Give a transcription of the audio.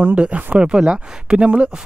ഉണ്ട്, കുഴപ്പമില്ല. പിന്നെ നമ്മൾ